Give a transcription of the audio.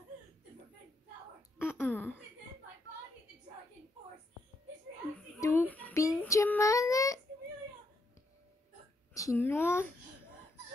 Tu pinche madre. Si no.